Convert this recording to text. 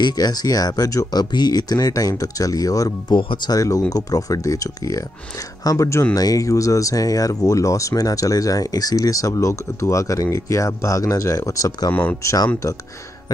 एक ऐसी ऐप है जो अभी इतने टाइम तक चली है और बहुत सारे लोगों को प्रॉफिट दे चुकी है। हाँ, बट जो नए यूज़र्स हैं यार वो लॉस में ना चले जाएं, इसीलिए सब लोग दुआ करेंगे कि ऐप भाग ना जाए और सबका अमाउंट शाम तक।